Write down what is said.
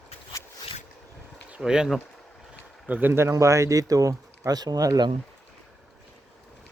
So ayan, no. Gaganda ng bahay dito. Kaso nga lang,